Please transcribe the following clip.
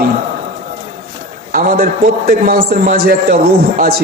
আমাদের প্রত্যেক মানুষের মাঝে একটা রূহ আছে।